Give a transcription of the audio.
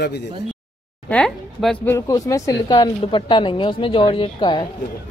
है बस बिल्कुल, उसमें सिल्क का दुपट्टा नहीं है, उसमें जॉर्जेट का है।